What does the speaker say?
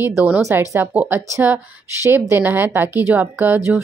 दोनों साइड से आपको अच्छा शेप देना है ताकि जो आपका जो